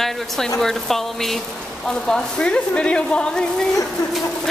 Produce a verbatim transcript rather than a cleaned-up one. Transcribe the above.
I had to explain to her to follow me on the bus. Were you just video bombing me?